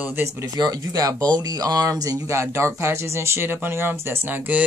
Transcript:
This, but if you got boldy arms and you got dark patches and shit up on your arms, that's not good.